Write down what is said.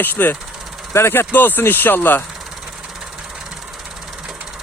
Bereketli olsun inşallah.